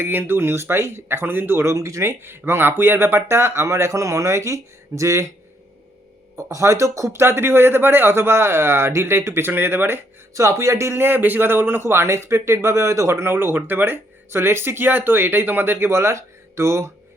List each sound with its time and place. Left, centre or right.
0.0 s speech: right
6.3 s speech: right
10.3 s speech: right
13.3 s speech: right